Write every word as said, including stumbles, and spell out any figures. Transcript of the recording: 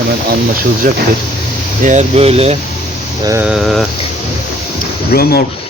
Hemen anlaşılacaktır. Eğer böyle e, römork.